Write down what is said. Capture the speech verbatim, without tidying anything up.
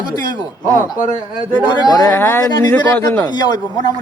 ক্ষতি হইব। হ্যাঁ, পরে এ, যেটা পরে হ্যাঁ, নিজে কয় না। ইয়া হইব। মনে।